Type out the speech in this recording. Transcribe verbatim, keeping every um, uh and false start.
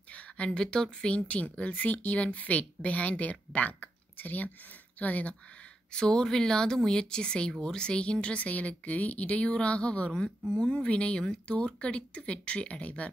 And without fainting will see even fate behind their back. சரியா? So அதே தான். சோர்வில்லாது முயற்சி செய்வோர் செய்கின்ற செயலுக்கு இடையூறாக வரும் முன்வினையும் தோற்கடித்து வெற்றி அடைவர்.